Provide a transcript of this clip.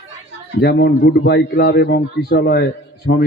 যেমন good bye club এবং কিশলয় সমিতি।